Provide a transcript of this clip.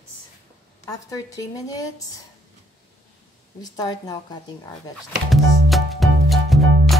After 3 minutes, we start now cutting our vegetables.